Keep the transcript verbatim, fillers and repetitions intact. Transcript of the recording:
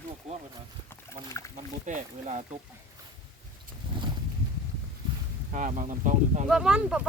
ลวกกลัวเพิ่นว่ามันมันบ่แตกเวลาตก ถ้ามังน้ำต้องหรือถ้า บ่มันบ่